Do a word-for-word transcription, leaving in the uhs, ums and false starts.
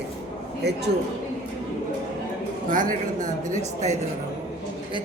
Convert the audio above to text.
ಹೆಚ್ಚು ಕಾರ್ಯಗಳನ್ನು ನಿರೀಕ್ಷಿಸ್ತಾ ಇದ್ದೇವೆ ನಾವು.